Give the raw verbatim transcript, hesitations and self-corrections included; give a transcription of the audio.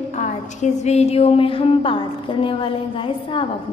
आज की इस वीडियो में हम बात करने वाले हैं गाइस, आप अपने।